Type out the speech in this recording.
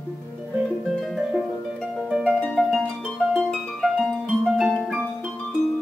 (no speech)